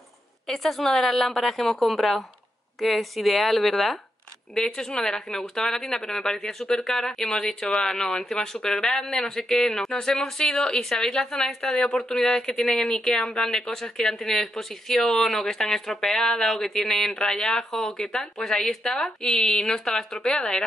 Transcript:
Esta es una de las lámparas que hemos comprado, que es ideal, ¿verdad? De hecho es una de las que me gustaba en la tienda, pero me parecía súper cara. Y hemos dicho, va, no, encima es súper grande, no sé qué, no. Nos hemos ido y ¿sabéis la zona esta de oportunidades que tienen en Ikea? En plan de cosas que ya han tenido exposición o que están estropeadas o que tienen rayajo o qué tal. Pues ahí estaba y no estaba estropeada, era